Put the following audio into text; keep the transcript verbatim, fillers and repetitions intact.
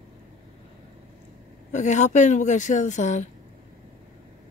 Okay, hop in and we'll go to the other side.